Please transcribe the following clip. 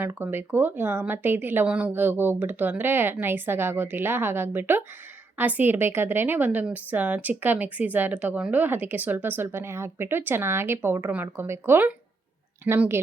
ಮಾಡ್ಕೊಬೇಕು. ಮತ್ತು ಇದೆಲ್ಲ ಒಣಗಿ ಹೋಗ್ಬಿಡ್ತು ಅಂದರೆ ನೈಸಾಗಿ ಆಗೋದಿಲ್ಲ. ಹಾಗಾಗಿಬಿಟ್ಟು ಹಸಿ ಇರಬೇಕಾದ್ರೇ ಒಂದು ಚಿಕ್ಕ ಮಿಕ್ಸಿ ಜಾರ್ ತೊಗೊಂಡು ಅದಕ್ಕೆ ಸ್ವಲ್ಪ ಸ್ವಲ್ಪನೇ ಹಾಕಿಬಿಟ್ಟು ಚೆನ್ನಾಗಿ ಪೌಡ್ರು ಮಾಡ್ಕೊಬೇಕು. ನಮಗೆ.